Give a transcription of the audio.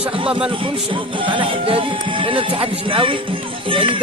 شاء الله ما نكونش وضعنا حد هذه، لأن الاتحاد الجمعوي يعني.